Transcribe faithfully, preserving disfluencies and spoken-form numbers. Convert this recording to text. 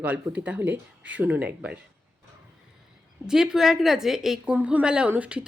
গল্পটি তাহলে শুনুন একবার। যে প্রয়াগরাজে এই কুম্ভ মেলা অনুষ্ঠিত।